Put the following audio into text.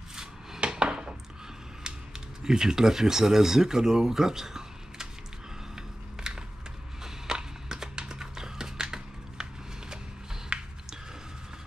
Kicsit lefűszerezzük a dolgokat.